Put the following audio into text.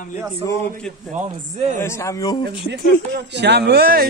Yo'q bo'lib ketdi. Bormisiz? Sham yo'q bo'lib ketdi. Sham.